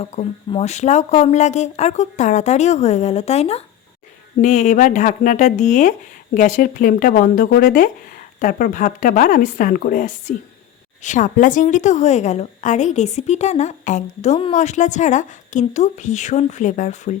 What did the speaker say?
রকম মশলাও কম লাগে আর খুব তাড়াতাড়িও হয়ে গেল, তাই না? নে, এবার ঢাকনাটা দিয়ে গ্যাসের ফ্লেমটা বন্ধ করে দে, তারপর ভাতটা বার, আমি স্নান করে আসছি। শাপলা চিংড়ি তো হয়ে গেল। আর এই রেসিপিটা না একদম মশলা ছাড়া, কিন্তু ভীষণ ফ্লেভারফুল।